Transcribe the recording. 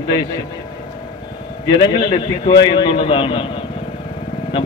സന്ദേശം ജനങ്ങളിൽ എത്തിക്കുക എന്നുള്ളതാണ്.